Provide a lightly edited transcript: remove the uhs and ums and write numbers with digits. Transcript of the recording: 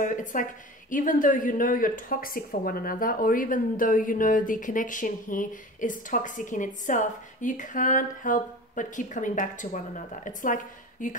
It's like, even though you know you're toxic for one another, or even though you know the connection here is toxic in itself, you can't help but keep coming back to one another. It's like you